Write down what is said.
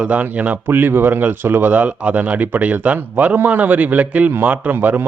தான் என புள்ளி விவரங்கள் சொல்லுவதால் அதன் அடிப்படையில் தான் வருமான வரி விலக்கில் மாற்றம் வருமா.